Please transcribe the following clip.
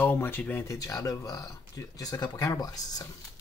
much advantage out of just a couple counterblasts. So.